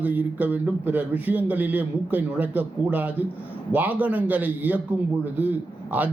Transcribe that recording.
இருக்க வேண்டும். பிறர் விஷயங்களிலே மூக்கை நுழைக்கக்கூடாது. வாகனங்களை இயக்கும் பொழுது.